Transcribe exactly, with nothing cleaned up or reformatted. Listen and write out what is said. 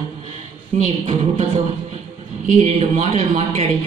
నీ కృపతో ఈ రెండు మాటలు మాట్లాడి.